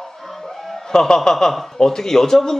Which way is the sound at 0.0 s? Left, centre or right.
Centre.